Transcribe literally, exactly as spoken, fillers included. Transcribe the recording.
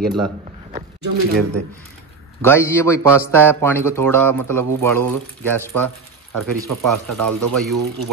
गिर दे। गाइस ये भाई पास्ता है, पानी को थोड़ा मतलब उबालो गैस पर और फिर इसमें पास्ता डाल दो भाई, यू।